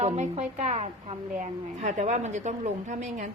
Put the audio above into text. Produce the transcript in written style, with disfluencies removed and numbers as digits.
เราไม่ค่อยกล้าทำแรงไง ค่ะ แต่ว่ามันจะต้องลงถ้าไม่งั้น